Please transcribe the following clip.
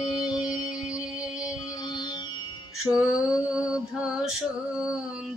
শুভ্র।